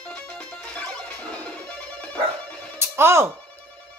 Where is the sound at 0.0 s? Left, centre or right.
Centre.